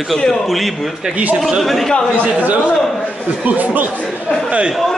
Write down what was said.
Ik ook de polierbeurt. Kijk, hier zitten ze ook. Hier zitten ze ook. Hey.